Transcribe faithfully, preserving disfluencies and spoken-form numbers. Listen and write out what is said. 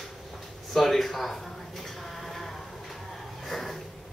สวัสดีค่ะ สวัสดีค่ะ